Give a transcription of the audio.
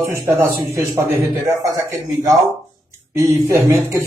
Uns pedacinhos de queijo para derreter, faz aquele mingau e fermento que ele